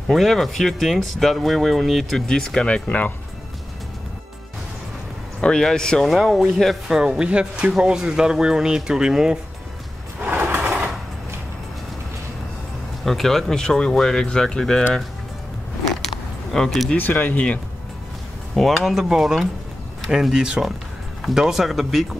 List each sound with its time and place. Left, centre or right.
0.1 s speech: centre; by 3.1 s left
5.4 s speech: centre
6.0 s speech: centre
6.9 s speech: centre
10.2 s vehicle: right
13.0 s speech: centre
16.5 s speech: centre
16.9 s speech: left
18.5 s speech: centre